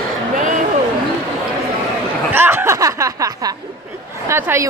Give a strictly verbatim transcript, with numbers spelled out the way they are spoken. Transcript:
No. That's how you.